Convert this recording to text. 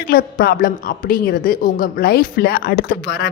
Problem அப்படிங்கிறது உங்கள் லைஃப்பில் அடுத்து வர.